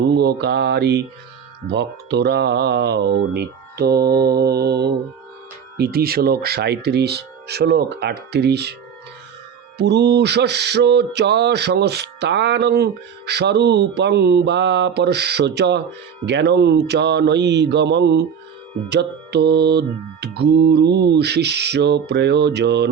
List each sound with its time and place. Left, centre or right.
0.0 s mantra: right
9.7 s mantra: right